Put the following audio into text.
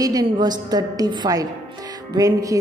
In verse 35, when he